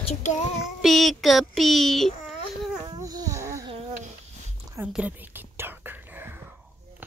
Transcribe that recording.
Pika-pee. I'm gonna make it darker now.